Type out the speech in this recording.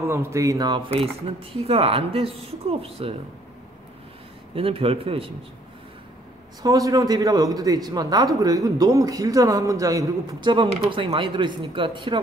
Problems they now face는 T가 안 될 수가 없어요. 얘는 별표예요, 심지어. 서술형 대비라고 여기도 돼 있지만 나도 그래요. 이건 너무 길잖아, 한 문장이. 그리고 복잡한 문법상이 많이 들어있으니까 T라고.